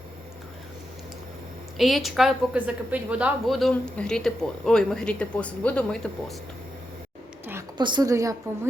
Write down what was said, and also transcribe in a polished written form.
І я чекаю, поки закипить вода, буду гріти посуд. Ой, гріти посуд, буду мити посуд. Так, посуду я помила.